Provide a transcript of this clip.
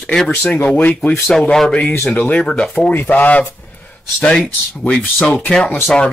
Every single week we've sold RVs and delivered to 45 states. We've sold countless RVs.